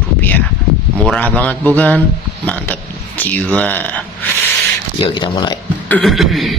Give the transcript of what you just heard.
Rupiah. Murah banget bukan? Mantap jiwa. Yuk kita mulai.